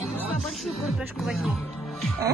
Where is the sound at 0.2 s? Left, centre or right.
Centre.